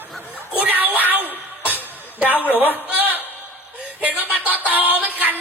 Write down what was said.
กูเดาเอา เดาเหรอวะ เออ เห็นว่ามาต่อต่อเหมือนกัน